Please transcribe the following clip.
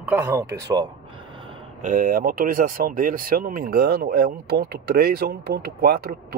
Um carrão, pessoal. A motorização dele, se eu não me engano, é 1.3 ou 1.4